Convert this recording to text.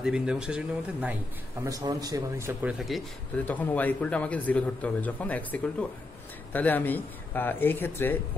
আদি বিন্দু এবং শেষ বিন্দুর মধ্যে নাই, আমরা সরণ সেভাবে হিসাব করে থাকি। তাহলে তখন Y equal to আমাকে জিরো ধরতে হবে যখন x equal to. তাহলে আমি এই ক্ষেত্রে।